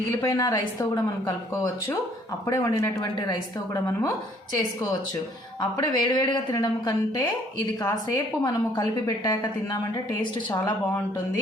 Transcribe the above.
మిగిలిపోయిన రైస్తో కూడా మనం కలుపుకోవచ్చు. అప్పుడే వండినటువంటి రైస్తో కూడా మనము చేసుకోవచ్చు. అప్పుడే వేడివేడిగా తినడం కంటే ఇది కాసేపు మనము కలిపి పెట్టాక తిన్నామంటే టేస్ట్ చాలా బాగుంటుంది.